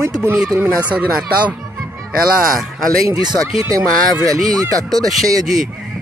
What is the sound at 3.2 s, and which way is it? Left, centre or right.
Speech, right.